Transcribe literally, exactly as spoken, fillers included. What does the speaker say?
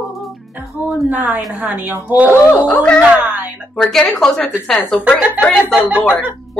A whole nine, honey. A whole Ooh, okay. nine. We're getting closer to ten, so praise, praise the Lord.